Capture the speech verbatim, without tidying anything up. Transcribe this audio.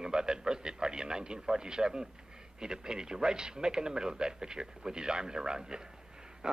About that birthday party in nineteen forty-seven, he'd have painted you right smack in the middle of that picture with his arms around you.